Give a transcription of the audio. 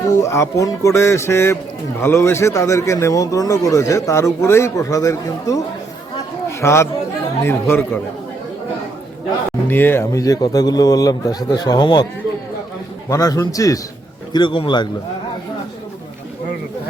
আপন করে সে ভালোবেসে তাদেরকে নেমন্ত্রণ করেছে, তার উপরেই প্রসাদের কিন্তু স্বাদ নির্ভর করে। নিয়ে আমি যে কথাগুলো বললাম তার সাথে সহমত? মানা শুনছিস, কিরকম লাগলো?